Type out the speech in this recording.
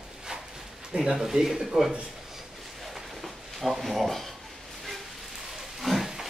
Ik denk dat dat deken te kort is. Oh, maar.